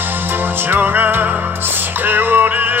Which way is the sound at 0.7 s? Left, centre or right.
Right.